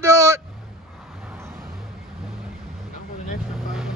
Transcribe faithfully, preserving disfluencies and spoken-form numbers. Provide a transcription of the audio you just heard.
Do it. Not with an extra five.